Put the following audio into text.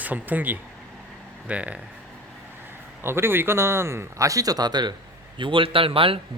선풍기. 네. 그리고 이거는 아시죠 다들? 6월달 말.